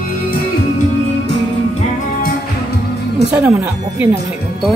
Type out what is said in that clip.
Unsa naman na okay na na yung.